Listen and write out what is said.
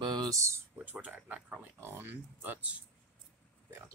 Which I do not currently own, but they don't.